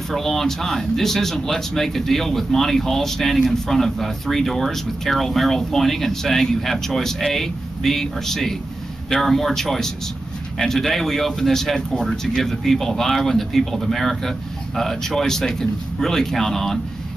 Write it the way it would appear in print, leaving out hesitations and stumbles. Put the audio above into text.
For a long time. This isn't let's make a deal with Monty Hall standing in front of three doors with Carol Merrill pointing and saying you have choice A, B, or C. There are more choices. And today we open this headquarters to give the people of Iowa and the people of America a choice they can really count on.